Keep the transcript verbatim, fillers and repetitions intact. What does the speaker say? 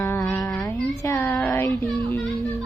ใจดี